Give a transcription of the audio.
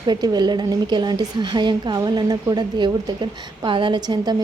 పెట్టి వెళ్ళడండి. మీకు ఎలాంటి సహాయం కావాలన్నా కూడా దేవుడి దగ్గర పాదాల చెంత.